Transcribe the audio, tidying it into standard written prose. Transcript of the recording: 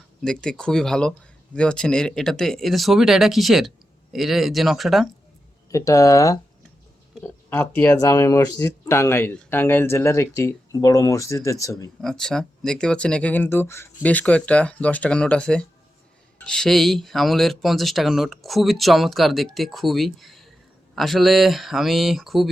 দেখতে খুবই ভালো। দেখতে পাচ্ছেন এটাতে এই যে ছবিটা, এটা কিসের? এটা যে নকশাটা, এটা আতিয়া জামে মসজিদ, টাঙ্গাইল, টাঙ্গাইল জেলার একটি বড় মসজিদের ছবি। আচ্ছা, দেখতে পাচ্ছেন এখানে কিন্তু বেশ কয়েকটা 10 টাকার নোট আছে। সেই আমলের 50 টাকার নোট, খুবই চমৎকার দেখতে, খুবই। আসলে আমি খুব।